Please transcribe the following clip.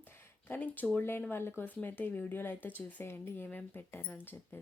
కానీ చూడలేని వాళ్ళ కోసం అయితే ఈ వీడియోలో అయితే చూసేయండి ఏమేమి పెట్టారు అని చెప్పేసి.